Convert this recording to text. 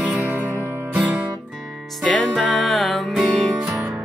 Stand by me.